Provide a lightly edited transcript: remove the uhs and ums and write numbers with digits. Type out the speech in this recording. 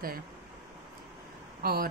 है। और।